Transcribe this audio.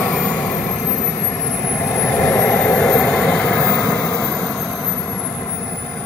(no speech)